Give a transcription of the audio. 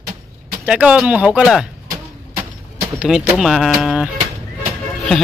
Chả có mua hậu có là. Của tụi mình tú mà.